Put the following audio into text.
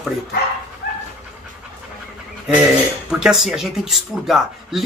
Preta. Porque assim, a gente tem que expurgar.